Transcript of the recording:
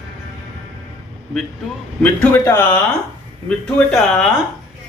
मिट्टू, मिट्टू बेटा, मिट्टू बेटा।